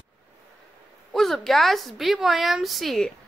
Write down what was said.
What's up, guys? It's BBoy MC.